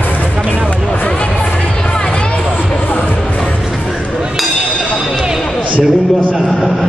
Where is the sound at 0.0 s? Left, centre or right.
Left.